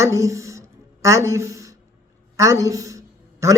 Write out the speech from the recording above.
আলিফ আলিফ আলিফ। তাহলে।